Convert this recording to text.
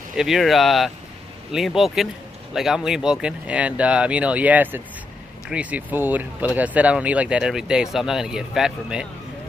If you're lean bulking, like I'm lean bulking, and you know, yes, it's greasy food, but like I said, I don't eat like that every day, so I'm not gonna get fat from it.